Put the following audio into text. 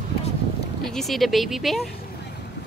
Did you see the baby bear?